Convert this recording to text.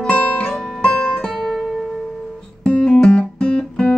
(no speech)